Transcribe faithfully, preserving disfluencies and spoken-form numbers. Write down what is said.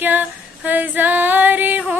क्या हजार हो।